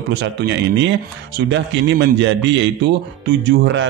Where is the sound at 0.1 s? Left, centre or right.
Right.